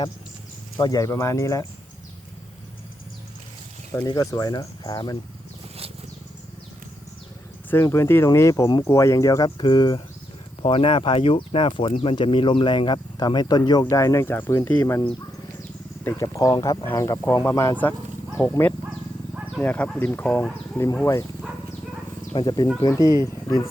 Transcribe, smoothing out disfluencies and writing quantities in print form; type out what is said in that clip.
ก็ใหญ่ประมาณนี้แล้ว ตอนนี้ก็สวยเนาะขามัน ซึ่งพื้นที่ตรงนี้ผมกลัวอย่างเดียวครับ คือ พอหน้าพายุหน้าฝนมันจะมีลมแรงครับทำให้ต้นโยกได้เนื่องจากพื้นที่มัน ติดกับคลองครับห่างกับคลองประมาณสัก 6 เมตร เนี่ยครับริมคลองริมห้วย มันจะเป็นพื้นที่ดิน